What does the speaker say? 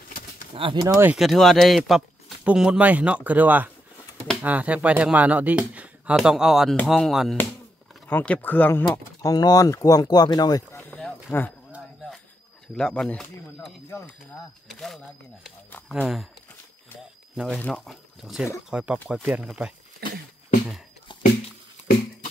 ພີ່ນ້ອງເອີຍ ກໍຖືວ່າໄດ້ປັບປຸງໝົດໃໝ່ເນາະ ກໍຖືວ່າແທກໄປແທກມາເນາະ ດີ ເຮົາຕ້ອງເອົາອັນຫ້ອງເກັບເຄື່ອງເນາະ ຫ້ອງນອນກວ້າງກວ່າພີ່ນ້ອງເອີຍ. ຖືກແລ້ວບັດນີ້ ເນາະເອີຍເນາະ ຈັ່ງຊີ້ແຫຼະ ຄ່ອຍປັບຄ່ອຍປ່ຽນກັນໄປ.